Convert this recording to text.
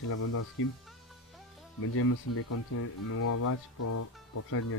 Lewandowskim. Będziemy sobie kontynuować po poprzedni.